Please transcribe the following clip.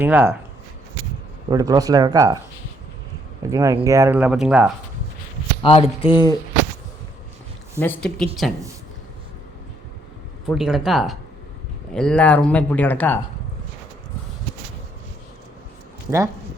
பார்த்தீங்களா? வீடு க்ளோஸில் இருக்கா? பார்த்தீங்களா? இங்கே யாரும் இல்லை பார்த்தீங்களா? அடுத்து நெக்ஸ்ட்டு கிச்சன் பூட்டி கிடக்கா? எல்லா ரூமுமே பூட்டி கிடக்கா? இந்த.